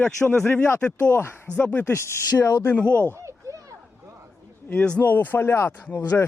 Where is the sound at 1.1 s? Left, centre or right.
Left.